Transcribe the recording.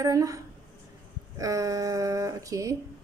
Lah. Okay.